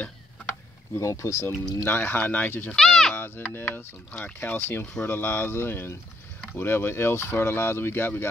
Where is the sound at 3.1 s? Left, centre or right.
Left.